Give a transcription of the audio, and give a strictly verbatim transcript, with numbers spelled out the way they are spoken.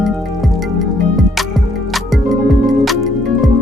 (no speech)